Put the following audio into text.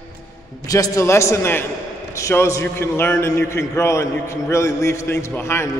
Just a lesson that shows you can learn and you can grow and you can really leave things behind.